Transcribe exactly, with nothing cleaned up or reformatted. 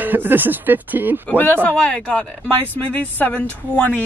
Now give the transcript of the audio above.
This is fifteen. But that's not why I got it. My smoothie's seven twenty.